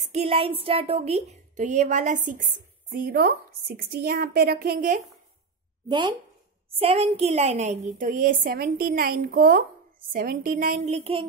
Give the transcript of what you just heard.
की line start होगी तो ये वाला 6 0 60 यहाँ पे रखेंगे। Then 7 की लाइन आएगी तो ये 79 को 79 लिखेंगे।